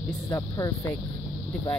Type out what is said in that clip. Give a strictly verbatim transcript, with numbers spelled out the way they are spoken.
This is a perfect device.